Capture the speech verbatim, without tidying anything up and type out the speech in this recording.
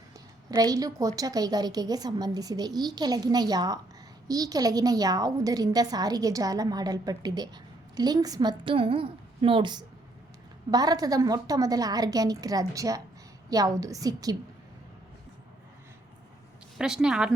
ರೈಲು coach ಕೈಗಾರಿಕೆಗೆ ಸಂಬಂಧಿಸಿದೆ. ಈ ಕೆಳಗಿನ ಯಾ ಈ ಕೆಳಗಿನ ಯಾವುದರಿಂದ ಸಾರಿಗೆ ಜಾಲ ಮಾಡಲ್ಪಟ್ಟಿದೆ? ಲಿಂಕ್ಸ್ ಮತ್ತು ನೋಡ್ಸ್. ಭಾರತದ ಮೊಟ್ಟ ಮೊದಲ ಆರ್ಗ್ಯಾನಿಕ್ ರಾಜ್ಯ ಯಾವುದು? ಸಿಕ್ಕಿಂ. ಪ್ರಶ್ನೆ ಆರುನೂರ.